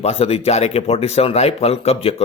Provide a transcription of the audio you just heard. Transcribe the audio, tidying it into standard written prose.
પાસેથી ચાર AK-47 rifle કબજે.